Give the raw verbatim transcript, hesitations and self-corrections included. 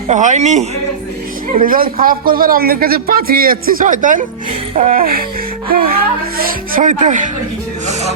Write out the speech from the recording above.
হয়নি, রেজাল্ট খারাপ করবার আপনার কাছে পাঠিয়ে যাচ্ছে শয়তান, আহ, শয়তান।